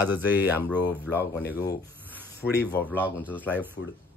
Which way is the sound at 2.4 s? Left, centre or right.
Left.